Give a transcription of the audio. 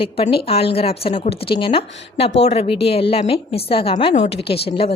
Click பண்ணி ஆளுங்கிற ஆப்ஷனை கொடுத்துட்டிங்கன்னா நான் போடுற வீடியோ எல்லாமே மிஸ் ஆகாமல் நோட்டிஃபிகேஷனில்.